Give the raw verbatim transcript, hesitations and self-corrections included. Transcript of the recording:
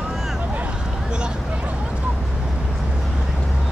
換啦。